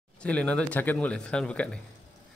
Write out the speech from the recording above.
Sini nanti jaket mulai, saya buka nih.